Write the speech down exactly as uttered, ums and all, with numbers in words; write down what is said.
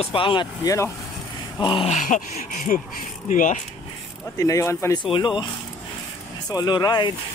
Paangat, yan oh. Ah, di ba? Oh, tinayuan pa ni Solo oh. Solo ride.